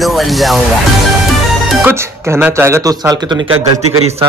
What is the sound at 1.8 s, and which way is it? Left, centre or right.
Speech, centre.